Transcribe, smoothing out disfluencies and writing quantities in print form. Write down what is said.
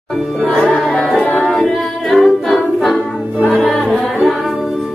Парарарарам-пам-пам, парарара.